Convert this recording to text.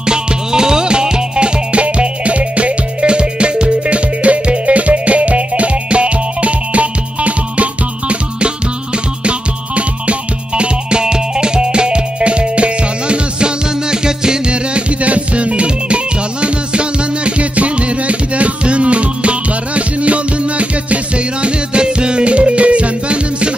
Sallana sallana keçi nereye gidersin? Sallana sallana keçi nereye gidersin? Barajın yoluna keçi seyran edersin. Sen benimsin.